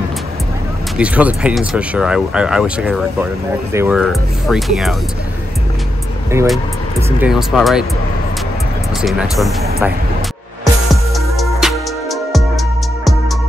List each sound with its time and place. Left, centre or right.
0.9 s speech: centre
6.3 s speech: centre
9.0 s speech: centre
11.1 s music: centre